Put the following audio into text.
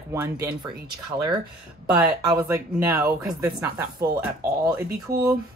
One bin for each color, but I was like, no, because it's not that full at all. It'd be cool.